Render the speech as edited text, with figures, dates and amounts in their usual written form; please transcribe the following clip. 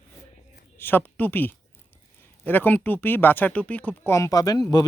সব টুপি, এরকম টুপি, বাছা টুপি খুব কম পাবেন।